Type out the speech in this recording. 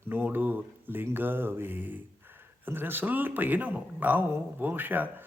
ನೋಡು ಲಿಂಗವೇ. ಅಂದರೆ ಸ್ವಲ್ಪ ಏನೋ ನಾವು ಬಹುಶಃ.